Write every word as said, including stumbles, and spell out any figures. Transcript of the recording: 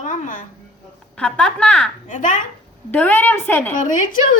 Tamam mı? Patlatma. Neden? Döverim seni. Parayı çalıyor.